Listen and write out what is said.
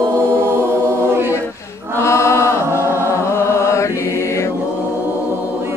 Аллилуйя.